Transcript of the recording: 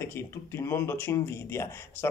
Che tutto il mondo ci invidia.